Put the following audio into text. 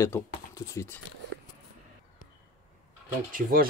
Tout de suite. Donc tu vois,